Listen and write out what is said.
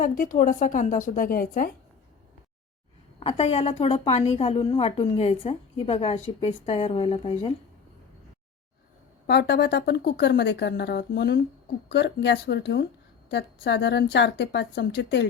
अगदी थोडासा कांदासुद्धा घ्यायचा आहे. आता याला थोडं पाणी घालून वाटून घ्यायचं. ही बघा, अशी पेस्ट तयार व्हायला पाहिजे. पावटा भात आपण कुकरमध्ये करणार आहोत, म्हणून कुकर गॅसवर ठेवून त्यात साधारण 4 ते 5 चमचे तेल.